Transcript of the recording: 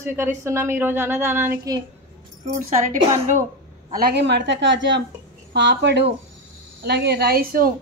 స్వీకరిస్తున్నాం. ఈరోజు అన్నదానానికి ఫ్రూట్స్, అరటి పండ్లు, అలాగే మడత కాజా, పాపడు, అలాగే రైసు.